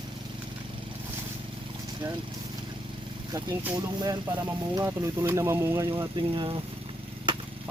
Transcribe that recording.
Yan. Laking tulong na yan para mamunga, tuloy-tuloy na mamunga yung ating